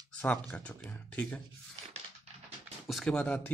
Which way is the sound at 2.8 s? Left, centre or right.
Centre.